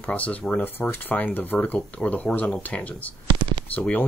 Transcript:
Process, we're going to first find the vertical or the horizontal tangents. So we only